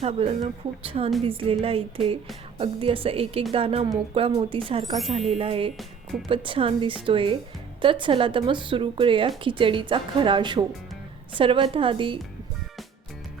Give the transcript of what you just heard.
साबुदाणा खूप छान भिजलेला आहे इथे. अगदी असं एक एक दाणा मोकळा मोतीसारखा झालेला आहे, खूपच छान दिसतोय. तर चला तर मग सुरू करूया खिचडीचा खरा शो. सर्वात आधी